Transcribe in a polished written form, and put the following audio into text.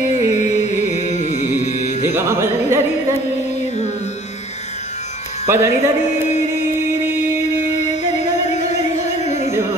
రి గ మ ప ద ని ద రి ద ని ప ద ని ద రి రి రి రి గ రి గ రి గ రి గ రి.